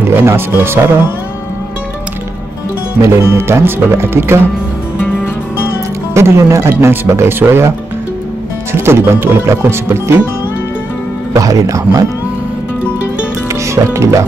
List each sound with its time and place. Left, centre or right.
0.0 s speech: right
3.0 s speech: right
4.9 s music: left
6.1 s speech: right
8.7 s speech: right
11.3 s speech: right
13.8 s speech: right